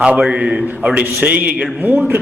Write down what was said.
அவளுடைய செய்கைகள் மூன்று.